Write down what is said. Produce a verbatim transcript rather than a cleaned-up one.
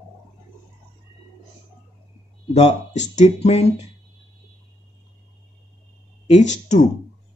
The statement is true.